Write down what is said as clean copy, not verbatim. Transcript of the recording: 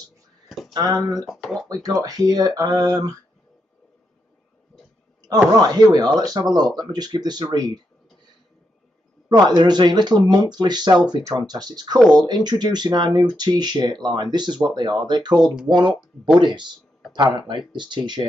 And what we got here, all right, here we are. Let's have a look. Let me just give this a read. Right, there is a little monthly selfie contest. It's called Introducing Our New T-shirt Line. This is what they are. They're called One Up Buddies, apparently, this T-shirt.